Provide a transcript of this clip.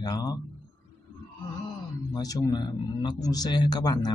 Đó, nói chung là nó cũng dễ, các bạn nào.